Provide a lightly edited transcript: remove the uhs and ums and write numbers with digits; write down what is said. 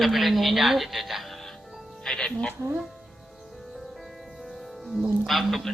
เป็นเรื่องที่ยากที่เธอจะหา ให้ได้พบ นะคะ บน ความสุข